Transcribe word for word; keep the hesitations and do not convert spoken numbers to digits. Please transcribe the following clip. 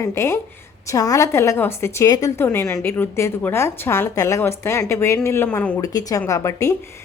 అంటే చాలా తెల్లగా వస్తాయి. చేతులతోనేనండి రుద్దేది కూడా చాలా తెల్లగా వస్తాయి. అంటే వేడి నీళ్ళలో మనం ఉడికించాం కాబట్టి.